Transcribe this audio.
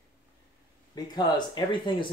Because everything is